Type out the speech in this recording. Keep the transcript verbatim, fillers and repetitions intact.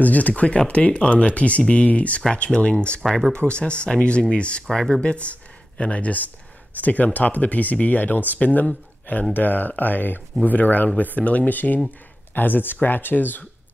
This is just a quick update on the P C B scratch milling scriber process. I'm using these scriber bits and I just stick them top of the P C B. I don't spin them, and uh, I move it around with the milling machine. As it scratches,